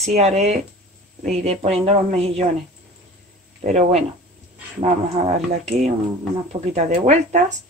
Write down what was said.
Así haré, le iré poniendo los mejillones. Pero bueno, vamos a darle aquí unas poquitas de vueltas.